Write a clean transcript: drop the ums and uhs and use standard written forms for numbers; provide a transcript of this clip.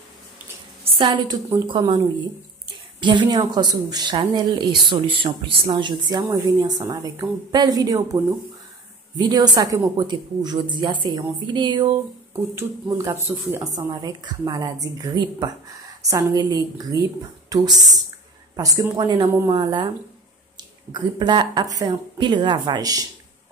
Salut tout moun, kòman nou ye? Byenvini ankò sou chanèl e Solution Plus lan. Jodi a mwen vini ansanm avèk yon bèl videyo pou nou. Videyo sa ke mwen pote pou jodi a se yon videyo pou tout moun kap soufri ansanm avèk maladi grip. Sa nou rele grip, tous. Paske m konnen nan moman an la, grip la ap fè anpil ravaj.